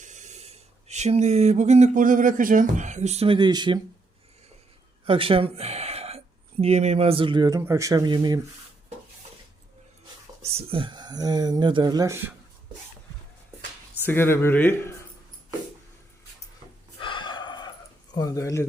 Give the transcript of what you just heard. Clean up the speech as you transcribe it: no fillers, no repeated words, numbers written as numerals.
Şimdi bugünlük burada bırakacağım. Üstümü değişeyim. Akşam yemeğimi hazırlıyorum. Akşam yemeğim ne derler? Sigara böreği. Onu da halledeyim.